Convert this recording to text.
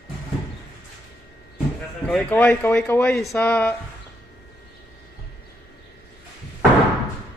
Kaway-kaway, kaway-kaway sa.